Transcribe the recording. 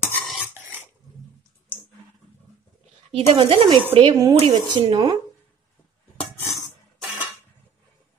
இதை வந்து நம்ம இப்படியே மூடி வச்சிடணும்.